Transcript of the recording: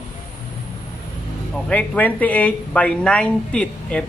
Okay, 28 by 9 feet.